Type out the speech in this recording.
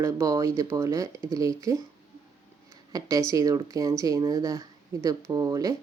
ബോ ഇതുപോലെ ഇതിലേക്ക് അറ്റാച്ച് ചെയ്ത് കൊടുക്കുകയാണ് ചെയ്യുന്നത്. ഇതാ ഇതുപോലെ.